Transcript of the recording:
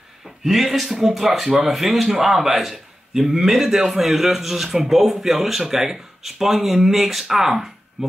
Hier is de contractie waar mijn vingers nu aanwijzen. Je middendeel van je rug, dus als ik van boven op jouw rug zou kijken, span je niks aan.